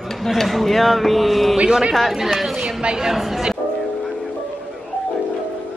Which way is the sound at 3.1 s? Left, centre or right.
Centre.